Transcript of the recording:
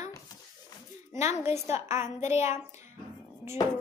N-am găsit-o, Andreea.